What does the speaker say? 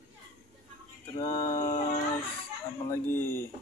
Terus apa lagi?